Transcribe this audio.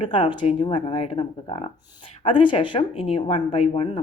ഒരു കളർ ചേഞ്ചും വരുന്നതായിട്ട് നമുക്ക് കാണാം. അതിനുശേഷം ഇനി 1 by 1.